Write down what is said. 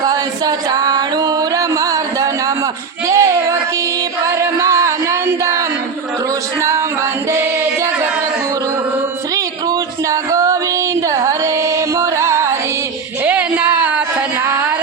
કંસ ચાણૂર મર્દનમ દેવકી પરમાનંદમ કૃષ્ણ વંદે જગત ગુરુ. શ્રી કૃષ્ણ ગોવિંદ હરે મુરારી, હે નાથ.